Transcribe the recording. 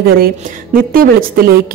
നിത്യവെളിച്ചത്തിലേക്ക്.